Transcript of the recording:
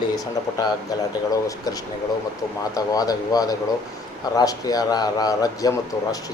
ಸಣ್ಣ ಪುಟ್ಟ ಗಲಾಟೆಗಳು, ಘರ್ಷಣೆಗಳು ಮತ್ತು ವಾದ ವಿವಾದಗಳು ರಾಷ್ಟ್ರೀಯ, ರಾಜ್ಯ ಮತ್ತು ರಾಷ್ಟ್ರೀಯ.